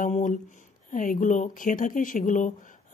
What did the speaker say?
মূল এগুলো খেয়ে থাকে, সেগুলো।